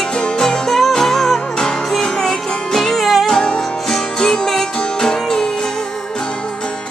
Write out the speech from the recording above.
Making me better, keep making me ill, keep making me ill.